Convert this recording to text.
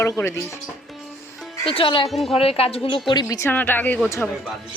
বড় করে দিই। তো চলো এখন ঘরের কাজগুলো করি, বিছানাটা আগে গোছাবো।